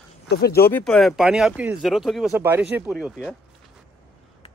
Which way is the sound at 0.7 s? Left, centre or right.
Centre.